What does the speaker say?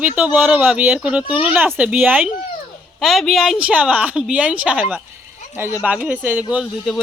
তো বড় ভাবি, এর কোনো তুলনা আছে? বিআইন, হ্যাঁ বিআইন সাহেবা, বিআইন সাহেবা। এই যে ভাবি হয়েছে, এই যে গোল ধুইতে।